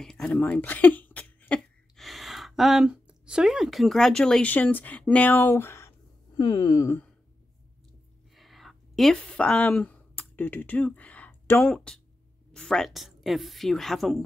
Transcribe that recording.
I had a mind blank. So yeah, congratulations. Now, if, don't fret if you haven't